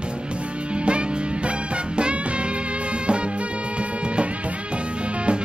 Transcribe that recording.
(no speech)